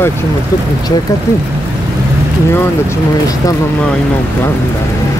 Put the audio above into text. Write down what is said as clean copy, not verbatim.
Ćemo tu pričekati i onda ćemo ići tamo, malo imamo plan da.